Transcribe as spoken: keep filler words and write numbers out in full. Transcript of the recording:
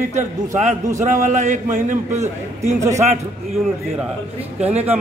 Metre दूसरा दूसरा वाला एक महीने में तीन सौ साठ यूनिट दे रहा है। कहने का।